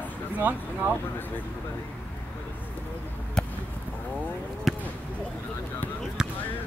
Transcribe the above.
Simon, genau.